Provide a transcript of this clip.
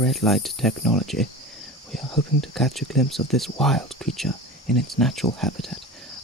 Red light technology. We are hoping to catch a glimpse of this wild creature in its natural habitat.